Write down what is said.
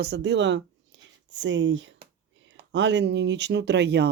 Посадила цей Алін нічну троянду.